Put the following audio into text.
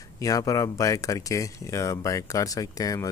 यहाँ पर आप बाय करके बाय कर सकते हैं।